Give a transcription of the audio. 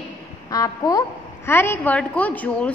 आपको हर एक वर्ड को जोर।